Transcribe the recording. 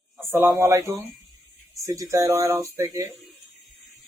আসসালামু আলাইকুম, city tyre wire house থেকে।